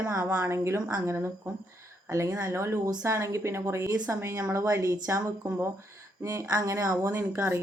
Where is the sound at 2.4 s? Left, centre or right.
Right.